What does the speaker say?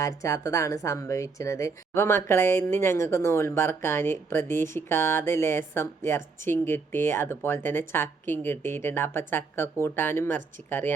വിചാരിച്ചാത്തതാണ് സംഭവിച്ചത്. അപ്പോൾ മക്കളെ, ഇന്ന് ഞങ്ങൾക്ക് നോൽമ്പറക്കാൻ പ്രതീക്ഷിക്കാതെ ലേസം ഇറച്ചിയും കിട്ടി, അതുപോലെ തന്നെ ചക്കയും കിട്ടിയിട്ടുണ്ട്. അപ്പോൾ ചക്ക കൂട്ടാനും ഇറച്ചിക്കറിയാണ്.